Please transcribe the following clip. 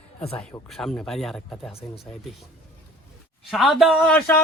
যাই হোক, সামনে বাড়ি আর একটাতে আছে, চাই দেখি। সাদা।